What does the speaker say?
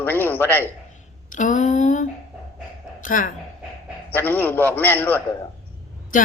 มันยิ่งบ่ได้ อ๋อ ค่ะ แต่มันยิ่งบอกแม่นรวดเลย จ้